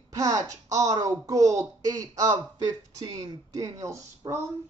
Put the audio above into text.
Patch Auto Gold, 8 of 15, Daniel Sprong.